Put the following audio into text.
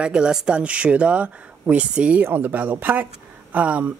Regular stun shooter we see on the Battlepack.